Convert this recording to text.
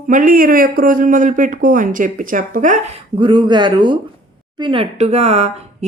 మళ్ళీ 21 రోజులు మొదలు పెట్టుకో అని చెప్పి చెప్పగా గురువుగారు చెప్పినట్టుగా.